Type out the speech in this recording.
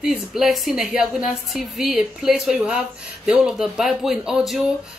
This is Blessing Ehiagwina's TV, a place where you have the whole of the Bible in audio.